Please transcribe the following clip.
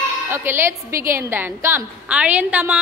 Okay, let's begin then. Come, Aryan Tamang.